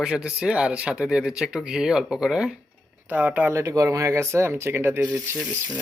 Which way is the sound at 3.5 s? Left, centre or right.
Right.